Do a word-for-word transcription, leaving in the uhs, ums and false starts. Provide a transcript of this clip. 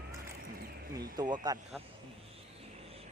มีตัวกัดครับ